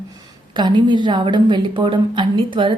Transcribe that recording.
కానీ మీరు రావడం వెళ్ళిపోవడం అన్నీ త్వర.